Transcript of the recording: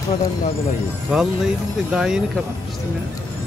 Daha kolay. Vallahi billahi daha yeni kapatmıştım ya.